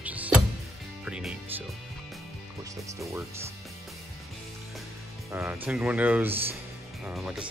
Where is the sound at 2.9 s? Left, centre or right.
Centre.